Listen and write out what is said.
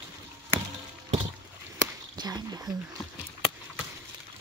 Trái này hư.